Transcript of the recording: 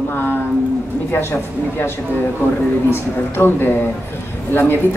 Ma mi piace correre rischi, d'altronde la mia vita.